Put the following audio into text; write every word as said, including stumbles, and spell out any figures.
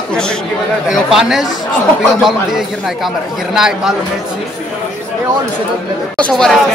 Ε, ο Πάνες, στον οποίο μάλλον δεν γυρνάει η κάμερα, γυρνάει μάλλον έτσι. Ε, όλους εδώ βλέπετε. Πόσο βαρετοί.